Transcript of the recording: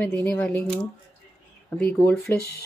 मैं देने वाली हूँ अभी गोल्ड फ्लश।